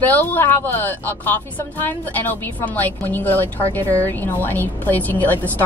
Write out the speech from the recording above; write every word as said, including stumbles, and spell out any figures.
Bill will have a, a coffee sometimes, and it'll be from like when you go to like Target or, you know, any place you can get like the Starbucks.